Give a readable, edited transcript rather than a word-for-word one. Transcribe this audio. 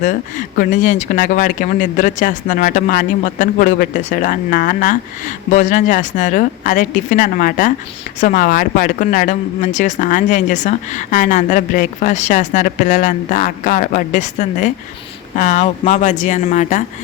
గుండె చేయించుకున్నాక వాడికేమో నిద్ర వచ్చేస్తుంది అనమాట. మా అన్నయ్య మొత్తానికి పడుకోబెట్టేశాడు. అండ్ నాన్న భోజనం చేస్తున్నారు, అదే టిఫిన్ అనమాట. సో మా వాడు పడుకున్నాడు, మంచిగా స్నానం చేయించేసాం. అండ్ అందరూ బ్రేక్ఫాస్ట్ చేస్తున్నారు పిల్లలంతా. అక్క వడ్డిస్తుంది ఉప్మా బజ్జీ అనమాట.